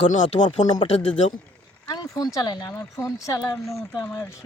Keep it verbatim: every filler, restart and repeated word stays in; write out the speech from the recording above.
এখন তোমার ফোন নাম্বারটা দিয়ে দাও। আমি ফোন চালাই না, আমার ফোন চালানোর মতো আমার।